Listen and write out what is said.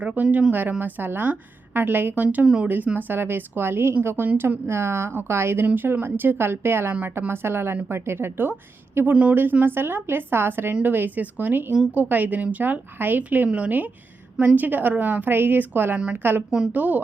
కొంచెం గరం మసాలా, అట్లాగే కొంచెం నూడిల్స్ మసాలా వేసుకోవాలి. ఇంకా కొంచెం ఒక 5 నిమిషాలు మంచిగా కలిపేయాలన్నమాట మసాలాలన్నీ పట్టేటట్టు. ఇప్పుడు noodles masala plus sauce రెండు వేసేసుకొని ఇంకొక 5 నిమిషాలు హై ఫ్లేమ్లోనే మంచిగా ఫ్రై చేసుకోవాలన్నమాట. కలుపుకుంటూ.